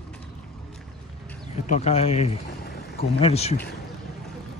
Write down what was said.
Esto acá es comercio.